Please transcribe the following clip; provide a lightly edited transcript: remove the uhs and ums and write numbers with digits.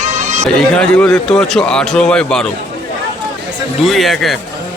এইখানে যেগুলো দেখতে পাচ্ছ 18 বাই 12, 2 1 1।